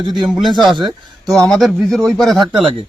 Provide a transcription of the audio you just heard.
যদি অ্যাম্বুলেন্স আসে তো আমাদের ব্রিজের ওই পারে থাকতে লাগে।